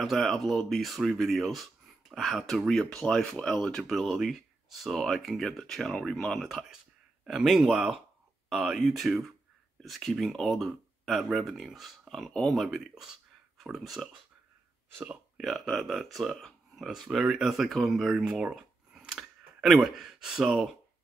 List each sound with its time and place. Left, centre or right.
0.0 s speech: centre
7.2 s speech: centre
12.7 s speech: centre
15.4 s speech: centre
18.1 s speech: centre
18.5 s a sound: centre